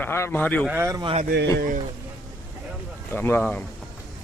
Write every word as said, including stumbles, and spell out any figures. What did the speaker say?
Har Mahadev. Har Mahadev. Ram Ram.